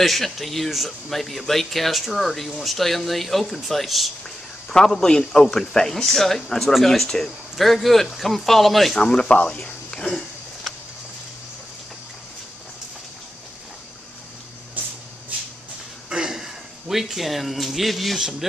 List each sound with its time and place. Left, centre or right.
0.0 s a man's voice: centre
4.6 s a man's voice: centre
9.0 s speech: centre
16.1 s a sound: centre